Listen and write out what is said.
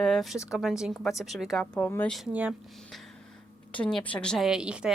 Wszystko będzie inkubacja przebiegała pomyślnie, czy nie przegrzeje ich, tak.